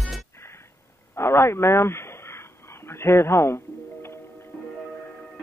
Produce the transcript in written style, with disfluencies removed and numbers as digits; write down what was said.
All right, ma'am. Let's head home.